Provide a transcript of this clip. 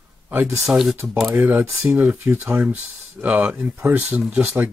I decided to buy it. I'd seen it a few times in person, just like